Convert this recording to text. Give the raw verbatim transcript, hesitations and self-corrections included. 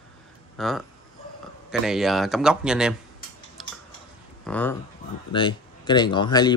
Đó. Cái này à, cắm gốc nha anh em. Đó, đây, cái này ngọn hai ly.